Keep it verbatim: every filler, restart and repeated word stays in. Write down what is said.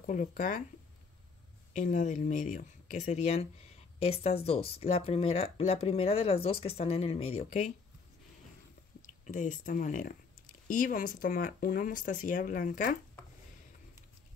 Colocar en la del medio, que serían estas dos, la primera, la primera de las dos que están en el medio, ¿ok? De esta manera. Y vamos a tomar una mostacilla blanca.